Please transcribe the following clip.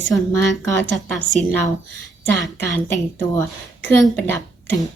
ส่วนมากก็จะตัดสินเราจากการแต่งตัวเครื่องประดับต